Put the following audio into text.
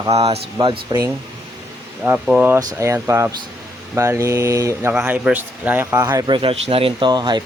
Naka valve spring. Tapos, ayan Paps. Bali, naka hyper clutch na rin to.